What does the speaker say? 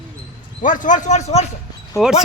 ಓಡ್ಸ್ ಓಡ್ಸ್ ಓಡ್ಸ್ ಓಡ್ಸ್. ಓಡ್ಸ್.